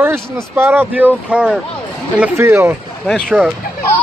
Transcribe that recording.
First in the spot out the old car in the field. Nice truck.